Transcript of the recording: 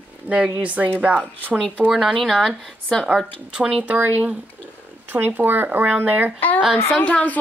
They're usually about $24.99, some or $23, $24 around there. Sometimes.